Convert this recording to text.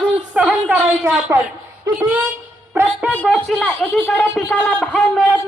सहन करायचे आपण? किती प्रत्येक गोष्टीला एकीकडे पिकाला भाव मिळत.